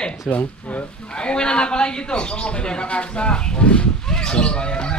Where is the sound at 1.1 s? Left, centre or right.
Left.